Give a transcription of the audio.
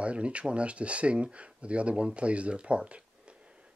And each one has to sing where the other one plays their part.